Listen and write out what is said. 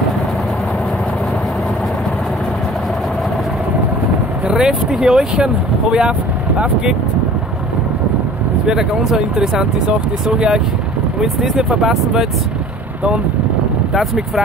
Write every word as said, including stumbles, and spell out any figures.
Kräftige Eichen habe ich auf, aufgelegt. Das wird eine ganz interessante Sache, das sage ich euch. Und wenn ihr das nicht verpassen wollt, dann darf es mich freuen.